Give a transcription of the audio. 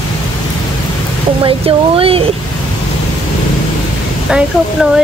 Phô mai chuối. Ai khóc nói.